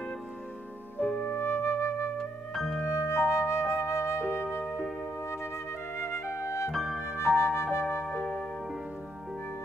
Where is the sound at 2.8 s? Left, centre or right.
Left.